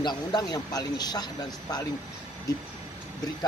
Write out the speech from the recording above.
Undang-undang yang paling sah dan paling diberikan.